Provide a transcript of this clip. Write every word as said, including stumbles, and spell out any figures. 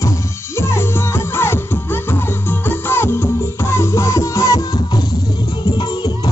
Asik, asik, asik.